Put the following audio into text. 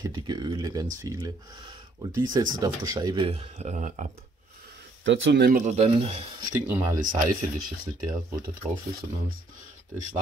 Kettige Öle, ganz viele. Und die setzen auf der Scheibe ab. Dazu nehmen wir dann stinknormale Seife, das ist jetzt nicht der, wo da drauf ist, sondern das ist